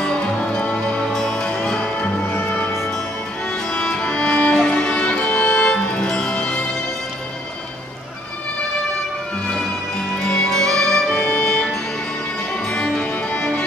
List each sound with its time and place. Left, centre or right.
0.0 s music: centre
3.7 s music: centre
9.5 s music: centre